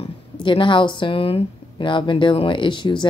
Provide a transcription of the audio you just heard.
Getting a house soon. You know, I've been dealing with issues.